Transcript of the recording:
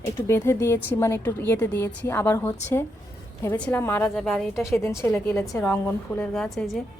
একটু বেঁধে দিয়েছি, মানে একটু ইয়েতে দিয়েছি, আবার হচ্ছে। ভেবেছিলাম মারা যাবে। আর এটা সেদিন ছেলে কিনেছে রঙ্গন ফুলের গাছ, এই যে।